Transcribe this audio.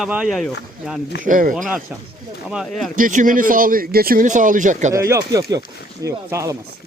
Var ya yok. Yani düşün Evet. onu alacağım. Ama eğer Geçimini sağlayacak kadar. Yok yok yok. Yok, sağlamaz.